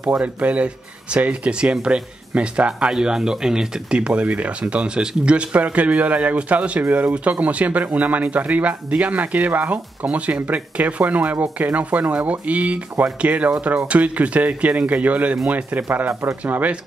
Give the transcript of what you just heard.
Por el PL6, que siempre me está ayudando en este tipo de videos. Entonces, yo espero que el video le haya gustado. Si el video le gustó, como siempre, una manito arriba. Díganme aquí debajo, como siempre, qué fue nuevo, qué no fue nuevo y cualquier otro tweet que ustedes quieren que yo le demuestre para la próxima vez.